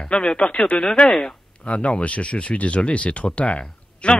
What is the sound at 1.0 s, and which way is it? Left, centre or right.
Speech, centre.